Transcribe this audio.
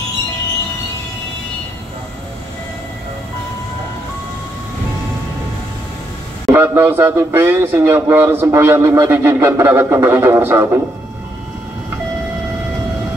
401B sinyal keluar semboyan 5 diizinkan berangkat kembali jalur 1.